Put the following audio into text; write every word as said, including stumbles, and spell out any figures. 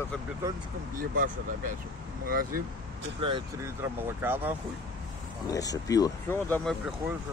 Этим бетончиком ебашит опять в магазин, купляет три литра молока нахуй. Нет, пиво. Все, домой приходит.